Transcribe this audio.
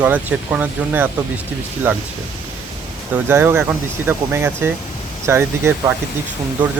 জলের ছেটকোনার জন্য এত বৃষ্টি বৃষ্টি লাগছে। তো যাই হোক, এখন বৃষ্টিটা কমে গেছে। চারিদিকের প্রাকৃতিক সৌন্দর্য।